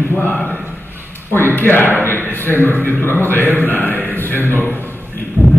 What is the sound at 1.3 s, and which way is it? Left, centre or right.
Speech, left.